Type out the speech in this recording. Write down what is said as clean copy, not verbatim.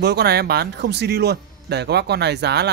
Với con này em bán không CD luôn, để các bác con này giá là.